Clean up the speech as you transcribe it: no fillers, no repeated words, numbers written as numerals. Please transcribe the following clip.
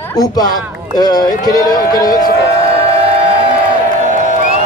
Ou pas. Quel est le...